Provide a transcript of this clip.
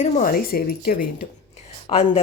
திருமாலை சேவிக்க வேண்டும். அந்த